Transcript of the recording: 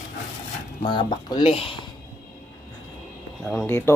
Mga bakle. Meron dito.